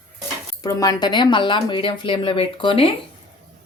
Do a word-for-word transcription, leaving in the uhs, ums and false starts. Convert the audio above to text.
ఇప్పుడు మంటనే మళ్ళీ మీడియం ఫ్లేమ్లో పెట్టుకొని.